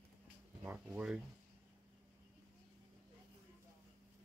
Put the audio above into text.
Microwave.